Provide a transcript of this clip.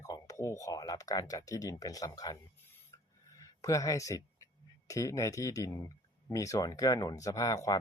ของผู้ขอรับการจัดที่ดินเป็นสำคัญ เพื่อให้สิทธิในที่ดินมีส่วนเกื้อหนุนสภาพความ